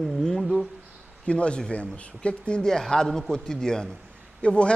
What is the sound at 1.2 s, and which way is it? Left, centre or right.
A man's voice, left.